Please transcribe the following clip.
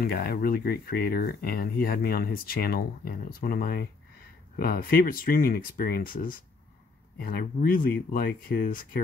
Guy, a really great creator, and he had me on his channel, and it was one of my favorite streaming experiences. And I really like his